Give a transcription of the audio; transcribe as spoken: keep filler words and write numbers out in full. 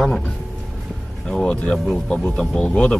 Вот, я был, побыл там полгода.